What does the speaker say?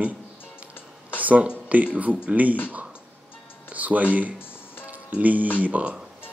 Sentez-vous libre. Soyez libre.